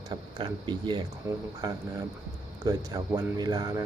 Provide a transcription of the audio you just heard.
ครับการปลีกแยกขององค์พระนะครับ เกิดจากวันเวลานะ